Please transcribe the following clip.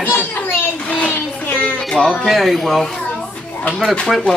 Well, okay, well, I'm going to quit while